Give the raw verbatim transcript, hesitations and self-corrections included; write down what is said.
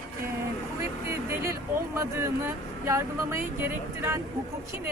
E, kuvvetli delil olmadığını, yargılamayı gerektiren hukuki